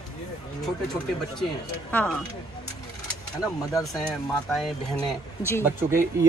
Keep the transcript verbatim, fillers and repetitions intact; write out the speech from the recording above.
छोटे छोटे बच्चे हैं, हाँ। है ना, मदर्स हैं, माताएं, बहनें, जी। बच्चों के।